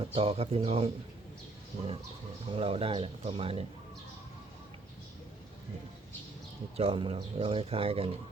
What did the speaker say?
ต่อครับพี่น้อง เนี่ยของเราได้แล้วประมาณเนี้ย จอมเราคล้ายๆกัน